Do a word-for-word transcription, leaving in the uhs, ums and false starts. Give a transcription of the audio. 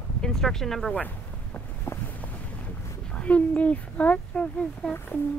Instruction number one. Find a flat surface that can